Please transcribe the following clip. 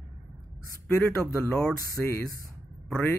Spirit of the Lord says, pray.